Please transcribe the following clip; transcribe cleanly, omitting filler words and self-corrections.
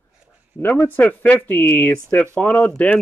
Number 250, Stefano.